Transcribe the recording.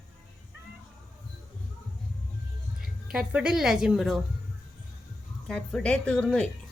കാറ്റ് ഫുഡില്ല ചിമ്പ്രോ, കാറ്റ് ഫുഡേ തീർന്നുപോയി.